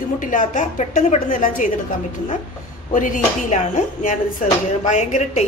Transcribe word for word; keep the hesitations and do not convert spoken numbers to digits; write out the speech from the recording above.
ബുദ്ധിമുട്ടില്ലാത്ത, പെട്ടെന്ന് പെട്ടെന്ന് എല്ലാം ചെയ്തെടുക്കാൻ പറ്റുന്ന ഒരു രീതിയിലാണ് ഞാനത് സെർവ് ചെയ്യുന്നത്. ഭയങ്കര.